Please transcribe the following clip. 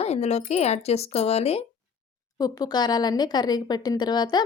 ఇందులోకి యాడ్ చేసుకోవాలి. ఉప్పు కారాలన్నీ కర్రీకి పెట్టిన తర్వాత.